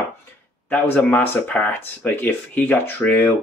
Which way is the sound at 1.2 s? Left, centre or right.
Left.